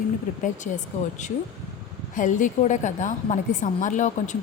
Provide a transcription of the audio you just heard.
Prepare చేసుకోవచ్చు. Healthy కూడా కదా మనకి సమ్మర్లో కొంచెం.